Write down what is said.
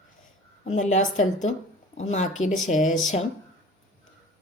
ഒന്നെല്ലാ സ്ഥലത്തും ഒന്നാക്കിയതിന് ശേഷം.